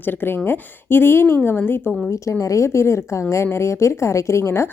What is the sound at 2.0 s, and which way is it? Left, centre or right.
A woman's voice, left.